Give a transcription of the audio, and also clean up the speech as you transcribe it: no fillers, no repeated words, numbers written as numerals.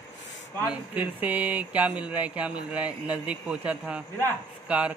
नहीं, फिर से क्या मिल रहा है, क्या मिल रहा है? नज़दीक पहुंचा था। स्कार।